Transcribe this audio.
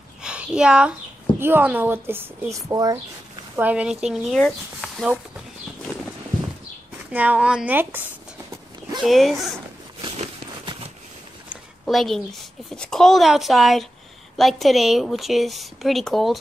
Yeah, you all know what this is for. Do I have anything in here? Nope. Now on next is leggings. If it's cold outside, like today, which is pretty cold.